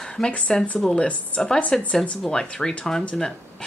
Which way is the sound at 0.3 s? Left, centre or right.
Centre.